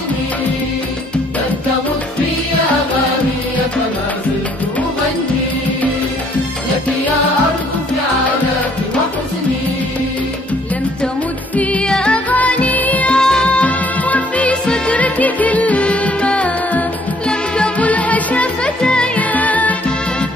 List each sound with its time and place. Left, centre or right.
11.8 s music: left
12.3 s music: left
13.1 s music: centre
13.6 s music: left
18.8 s music: left
19.1 s music: left